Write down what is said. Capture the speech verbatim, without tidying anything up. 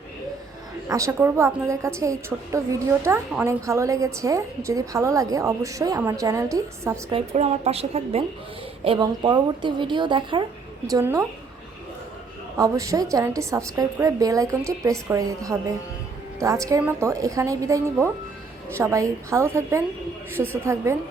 আশা করব আপনাদের কাছে এই ছোট্ট ভিডিওটা অনেক ভালো লেগেছে। যদি ভালো লাগে অবশ্যই আমার চ্যানেলটি সাবস্ক্রাইব করে আমার পাশে থাকবেন এবং পরবর্তী ভিডিও দেখার জন্য অবশ্যই চ্যানেলটি সাবস্ক্রাইব করে বেল আইকনটি প্রেস করে দিতে হবে। তো আজকের মতো এখানেই বিদায় নিব। সবাই ভালো থাকবেন, সুস্থ থাকবেন।